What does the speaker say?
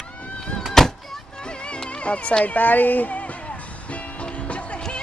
Outside body.